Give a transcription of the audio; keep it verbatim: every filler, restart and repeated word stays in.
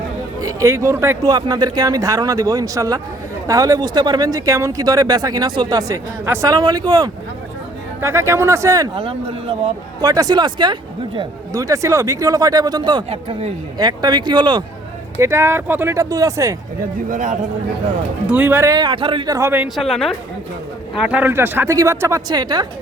এ- এই গরুটা একটু আপনাদেরকে আমি ধারণা দিব ইনশাল্লাহ, তাহলে বুঝতে পারবেন যে কেমন কি দরে বেচা কিনা চলতেছে। আসসালামু আলাইকুম কাকা, কেমন আছেন? আলহামদুলিল্লাহ বাপ। কয়টা ছিল আজকে? দুইটা। দুইটা ছিল। বিক্রি হলো কয়টা পর্যন্ত? একটা পেয়েছি। একটা বিক্রি হলো। এটার কত লিটার দুধ আছে? এটা দুইবারে আঠারো লিটার হয়। দুইবারে আঠারো লিটার হবে ইনশাল্লাহ, না? আঠারো লিটার। সাথে কি বাচ্চা পাচ্ছে এটা?